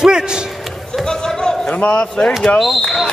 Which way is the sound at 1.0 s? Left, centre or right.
Centre.